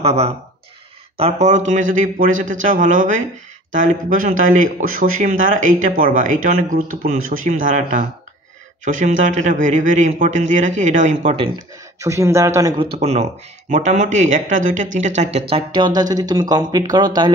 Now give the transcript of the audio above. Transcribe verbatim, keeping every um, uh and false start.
পাবা। তারপরও তুমি যদি পড়ে যেতে চাও ভালোভাবে তাহলে প্রিপারেশন, তাহলে সসীম ধারা এইটা পড়বা, এইটা অনেক গুরুত্বপূর্ণ। সসীম ধারাটা, সসীম ধারাটা এটা very very important দিয়ে রাখি, এটাও ইম্পর্টেন্ট। সসীম ধারাটা অনেক গুরুত্বপূর্ণ। মোটামুটি একটা, দুইটা, তিনটা, চারটে, চারটে অধ্যায় যদি তুমি কমপ্লিট করো তাহলে।